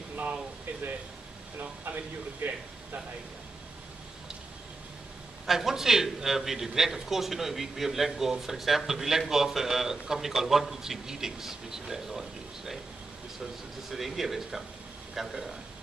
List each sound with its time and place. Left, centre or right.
0.1 s air conditioning: right
1.6 s speech: right
5.5 s a man's voice: centre
13.8 s a man's voice: centre